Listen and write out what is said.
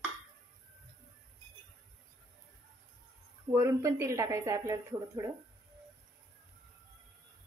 वरून पण तेल टाकायचं आहे आपल्याला थोडं थोडं.